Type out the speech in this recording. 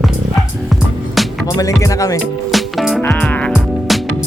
Mamalengke na kami.